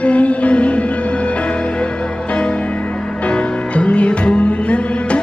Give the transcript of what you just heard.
动也不能。